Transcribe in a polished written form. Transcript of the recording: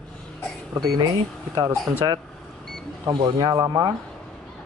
Seperti ini, kita harus pencet tombolnya lama.